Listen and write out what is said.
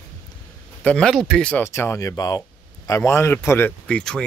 The metal piece I was telling you about, I wanted to put it between